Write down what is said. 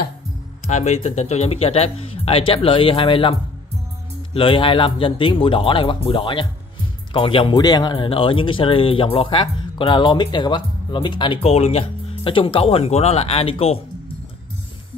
20 tinh tỉnh cho mic ra chép. Chép LI 25, LI 25 danh tiếng mũi đỏ này các bác, mũi đỏ nha. Còn dòng mũi đen nó ở những cái series dòng lo khác. Còn là lo mic này các bác, lo mic Anico luôn nha. Nói chung cấu hình của nó là Anico.